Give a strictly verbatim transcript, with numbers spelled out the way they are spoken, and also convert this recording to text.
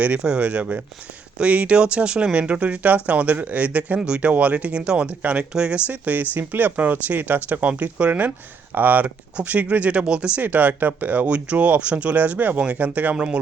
Verify হয়ে যাবে। তো এইটা হচ্ছে আসলে ম্যান্ডেটরি টাস্ক আমাদের। এই দেখেন, দুইটা ওয়ালেটই কিন্তু আমাদের কানেক্ট হয়ে গেছে। তো এই সিম্পলি আপনারা হচ্ছে এই টাস্কটা কমপ্লিট করে নেন। আর খুব শীঘ্রই যেটা বলতেছি, এটা একটা উইথড্র অপশন চলে আসবে এবং এখান থেকে আমরা।